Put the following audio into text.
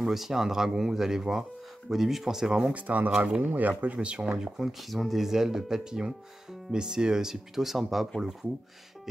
Aussi à un dragon, vous allez voir. Au début, je pensais vraiment que c'était un dragon et après, je me suis rendu compte qu'ils ont des ailes de papillon. Mais c'est plutôt sympa pour le coup.